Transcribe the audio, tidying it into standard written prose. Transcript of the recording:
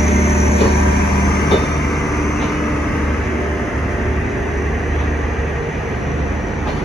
(no speech)